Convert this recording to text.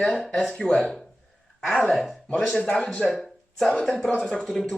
SQL. Ale może się zdarzyć, że cały ten proces, o którym tu